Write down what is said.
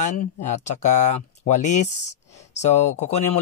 At saka walis. So kukunin mo.